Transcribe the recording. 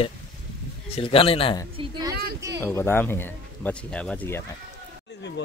छिलका नहीं ना है, वो बादाम ही है। बच गया, बच गया मैं।